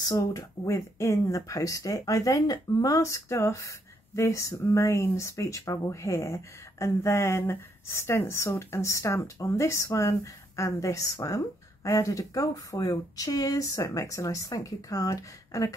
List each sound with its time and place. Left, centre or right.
0.0 s speech: left